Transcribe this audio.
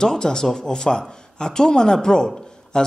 Daughters of Offa, at home and abroad, as